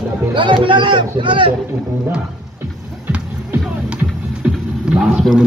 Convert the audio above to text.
Last.